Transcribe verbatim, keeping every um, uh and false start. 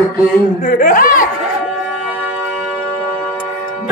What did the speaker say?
की।